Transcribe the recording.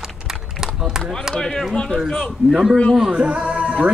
Up next for the Panthers, number 1,